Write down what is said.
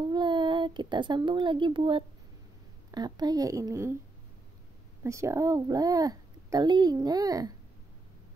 Allah, kita sambung lagi buat apa ya ini? Masya Allah, telinga.